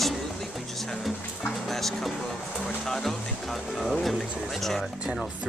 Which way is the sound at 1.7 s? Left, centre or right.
Centre.